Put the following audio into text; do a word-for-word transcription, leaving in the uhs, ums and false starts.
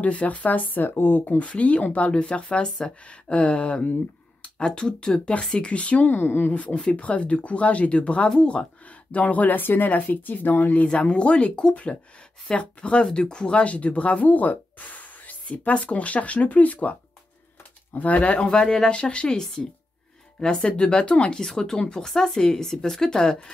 De faire face au conflit, on parle de faire face euh, à toute persécution, on, on fait preuve de courage et de bravoure. Dans le relationnel affectif, dans les amoureux, les couples, faire preuve de courage et de bravoure, c'est pas ce qu'on recherche le plus, quoi. On va, on va aller la chercher ici. La sept de bâton, hein, qui se retourne pour ça, c'est parce que t'as,